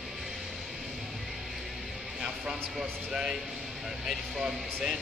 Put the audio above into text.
Our front squats today are at 85%.